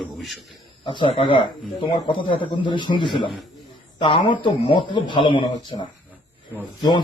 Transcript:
ভবিষ্যতে। আচ্ছা কাকা, তোমার কথা তো এতক্ষণ ধরে শুনতেছিলাম, তা আমার তো মতলব ভালো মনে হচ্ছে না। যেমন।